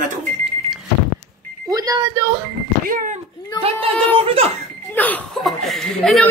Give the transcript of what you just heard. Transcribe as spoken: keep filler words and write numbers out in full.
We not do. No. No. And then